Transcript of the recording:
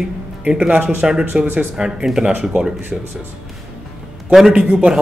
International standard services and international quality services. Quality के ऊपर।